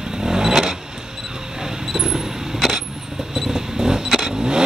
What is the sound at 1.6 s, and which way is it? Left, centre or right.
Vehicle, centre.